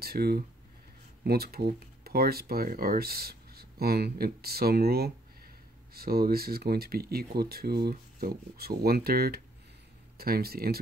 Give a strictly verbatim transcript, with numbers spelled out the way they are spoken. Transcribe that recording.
To multiple parts by our um sum rule. So this is going to be equal to the so one third times the integral.